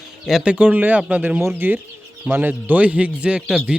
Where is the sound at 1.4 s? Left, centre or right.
Right.